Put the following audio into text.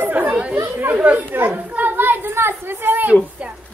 Вставай до нас веселитися.